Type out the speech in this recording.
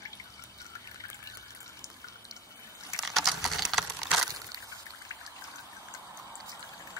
(no speech)